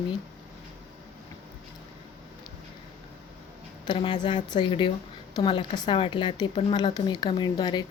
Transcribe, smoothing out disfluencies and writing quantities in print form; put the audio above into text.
मी. तर माझा आजचा व्हिडिओ तुम्हाला कसा वाटला ते पण मला तुम्ही कमेंटद्वारे.